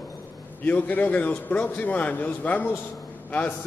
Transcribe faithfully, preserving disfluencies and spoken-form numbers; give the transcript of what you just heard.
Yo creo que en los próximos años vamos a hacer